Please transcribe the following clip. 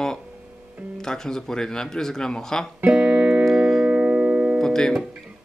Takšno zaporedje. Najprej zaigramo H, potem